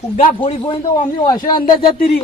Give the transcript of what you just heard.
ફુગ્ગા ફોડી ફોડી તો અમની ઓછો અંદર જતી રહી.